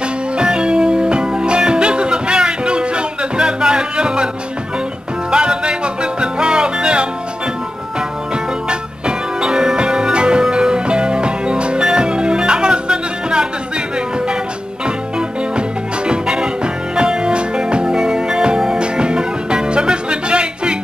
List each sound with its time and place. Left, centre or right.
0.4 s music: right
5.3 s music: right
8.6 s music: right
16.1 s music: right